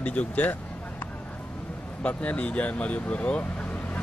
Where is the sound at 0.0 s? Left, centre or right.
Left.